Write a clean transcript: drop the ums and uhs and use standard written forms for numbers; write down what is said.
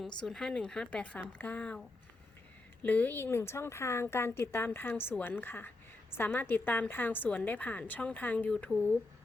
0515839 หรืออีกหนึ่งช่องทางการติดตามทางสวนค่ะ สามารถติดตามทางสวนได้ผ่านช่องทาง YouTube